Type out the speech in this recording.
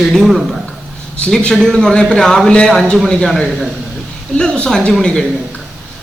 Schedule ഉണ്ടാക്കുക. Sleep schedule എന്ന് പറഞ്ഞാൽ ഇപ്പോൾ രാവിലെ 5 മണിക്കാണ് എഴുന്നേൽക്കുന്നത്, എല്ലാ ദിവസവും 5 മണിക്ക് എഴുന്നേൽക്കുക.